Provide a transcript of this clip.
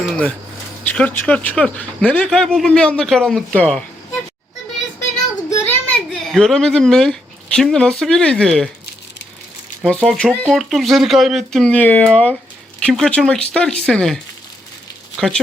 Önünde. Çıkart çıkart çıkart. Nereye kayboldun bir anda karanlıkta? Birisi beni aldı, göremedi. Göremedim mi? Kimdi, nasıl biriydi? Masal, çok korktum seni kaybettim diye ya. Kim kaçırmak ister ki seni? Kaçır.